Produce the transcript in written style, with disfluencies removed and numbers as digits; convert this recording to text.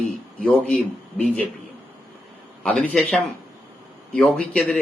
യോഗിയും BJPയും. അതിനുശേഷം യോഗിക്കെതിരെ.